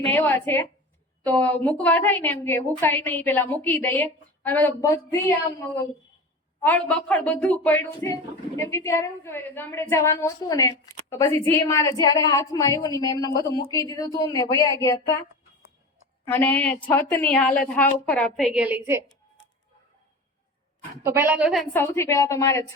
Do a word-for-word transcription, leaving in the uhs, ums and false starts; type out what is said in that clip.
એવા છે તો મૂકવા થાય ને એમ કે હુકાય નહીં, પેલા મૂકી દઈએ. અને બધી આમ અળબખડ બધું પડ્યું છે. કેમ કે ત્યારે શું કહેવાય કે ગામડે જવાનું હતું ને, તો પછી જે મારે જ્યારે હાથમાં આવ્યું ને મેં એમને બધું મૂકી દીધું હતું ને વયા ગયા હતા. અને છતની હાલત હાવ ખરાબ થઈ ગયેલી છે. તો પેલા તો છે ને સૌથી પહેલા તો મારે.